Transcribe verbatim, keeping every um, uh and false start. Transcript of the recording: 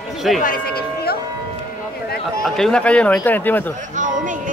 Sí. Parece que es frío. Aquí hay una calle de noventa centímetros.